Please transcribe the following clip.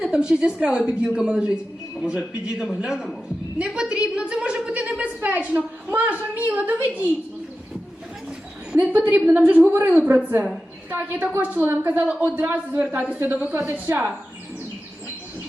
Там щось яскраве під гілками лежить. А може, підійдемо глянемо? Не потрібно, це може бути небезпечно. Маша, Міла, доведіть. Не потрібно, нам же ж говорили про це. Так, я також чула, нам казали одразу звертатися до викладача.